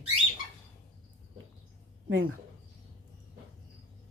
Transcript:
Venga.